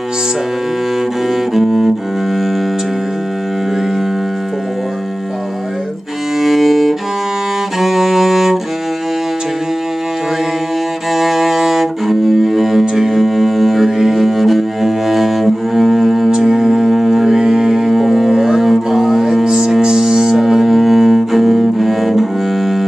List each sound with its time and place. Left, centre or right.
1.5 s cello: centre
6.4 s cello: centre
7.8 s music: centre
11.1 s music: centre
19.8 s double bass: centre